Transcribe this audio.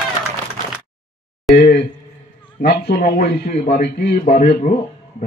Ngam shu long wei shuh i Bah Ricky, Bah Rit ruh.